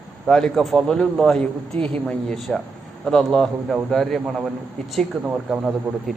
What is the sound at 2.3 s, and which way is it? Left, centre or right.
A man's voice, centre.